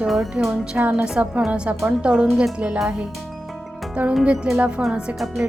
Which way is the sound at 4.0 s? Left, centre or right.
Right.